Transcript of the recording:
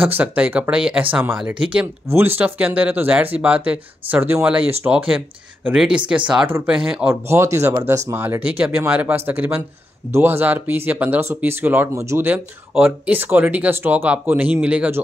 ढक सकता है ये कपड़ा, ये ऐसा माल है, ठीक है। वूल स्टफ़ के अंदर है तो ज़ाहिर सी बात है सर्दियों वाला ये स्टॉक है। रेट इसके 60 रुपये हैं और बहुत ही ज़बरदस्त माल है, ठीक है। अभी हमारे पास तकरीबन 2000 पीस या 1500 पीस के लॉट मौजूद है और इस क्वालिटी का स्टॉक आपको नहीं मिलेगा जो।